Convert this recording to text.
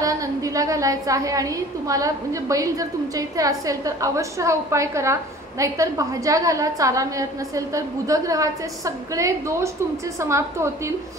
नंदीला घालायचा आहे आणि तुम्हाला म्हणजे बैल जर तुमच्या इथे असेल तर अवश्य हा उपाय करा, नाहीतर भाज्या घाला. चारा मिळत नसेल तर बुधग्रहाचे सगळे दोष तुमचे समाप्त होतील.